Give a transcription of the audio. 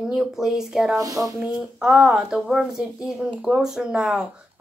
Can you please get off of me? Ah, the worms is even grosser now.